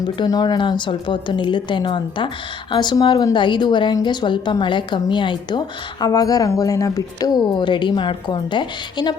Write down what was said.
ಅಂದ್ಬಿಟ್ಟು ನೋಡೋಣ ಒಂದು ಸ್ವಲ್ಪ ಹೊತ್ತು ನಿಲ್ಲುತ್ತೇನೋ ಅಂತ. ಸುಮಾರು ಒಂದು 5:30 ಹಂಗೆ ಸ್ವಲ್ಪ ಮಳೆ ಕಮ್ಮಿ ಆಯಿತು. ಆವಾಗ ರಂಗೋಲಿನ ಬಿಟ್ಟು ರೆಡಿ ಮಾಡಿಕೊಂಡೆ. ಇನ್ನು.